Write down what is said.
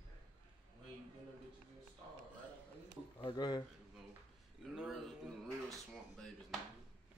When you get them bitches installed, right after All right, go ahead. You know, real swamp babies, nigga.